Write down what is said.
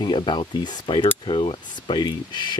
About the Spyderco Spydey.